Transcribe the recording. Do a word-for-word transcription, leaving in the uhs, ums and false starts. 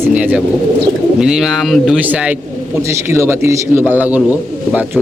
নিয়ে যাব। মিনিমাম দুই সাইড পঁচিশ কিলো বা তিরিশ কিলো পাল্লা করবো বা।